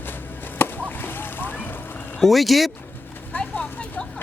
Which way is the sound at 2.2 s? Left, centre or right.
Centre.